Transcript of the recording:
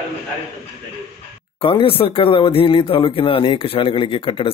ದಾರಿ ತಪ್ಪಿಸಿದ್ದಾರೆ. ಕಾಂಗ್ರೆಸ್ ಸರ್ಕಾರದ ಅವಧಿಯಲ್ಲಿ ತಾಲೂಕಿನ ಅನೇಕ ಶಾಲೆಗಳಿಗೆ ಕಟ್ಟಡ.